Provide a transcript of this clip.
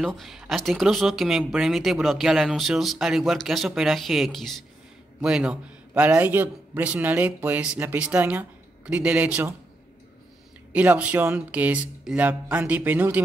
Hasta incluso que me permite bloquear anuncios al igual que hace Opera GX. Bueno, para ello presionaré pues la pestaña, clic derecho y la opción que es la antepenúltima.